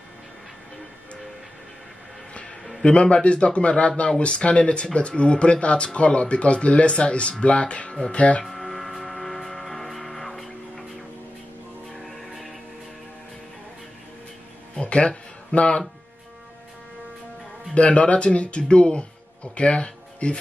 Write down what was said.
Remember, this document right now, we're scanning it, but it will print out color because the laser is black, okay? Okay, now then the other thing to do, okay, if